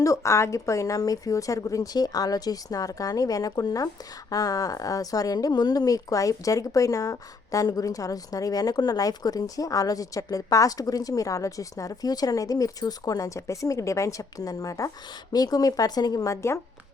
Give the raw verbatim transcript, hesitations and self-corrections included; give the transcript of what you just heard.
ఆగిపోయిన మీ ఫ్యూచర్ గురించి ఆలోచిస్తున్నారు, కానీ వెనకున్న, సారీ అండి, ముందు మీకు అయి జరిగిపోయిన దాని గురించి ఆలోచిస్తున్నారు, వెనకున్న లైఫ్ గురించి ఆలోచించట్లేదు. పాస్ట్ గురించి మీరు ఆలోచిస్తున్నారు, ఫ్యూచర్ అనేది మీరు చూసుకోండి అని చెప్పేసి మీకు డివైన్ చెప్తుందనమాట. మీకు మీ పర్సన్కి మధ్య.